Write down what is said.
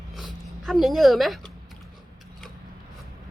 คำเยอะๆไหม